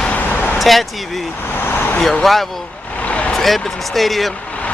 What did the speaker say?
TAD TV, the arrival to Edmonton Stadium.